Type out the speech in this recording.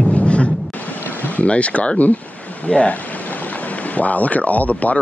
Nice garden. Yeah. Wow, look at all the butterflies.